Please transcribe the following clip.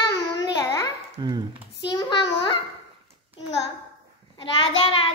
ఉంది కదా, సింహము ఇంకో రాజా.